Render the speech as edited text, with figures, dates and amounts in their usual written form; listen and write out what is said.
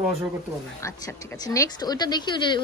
করতে পারবে। আচ্ছা ঠিক আছে, নেক্সট ওইটা দেখি, ওই যে।